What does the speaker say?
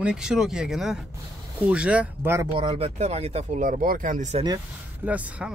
12 широкий ekan, кожа bar bor albatta, magnitofonlari bor, konditsioner, xullas hamma.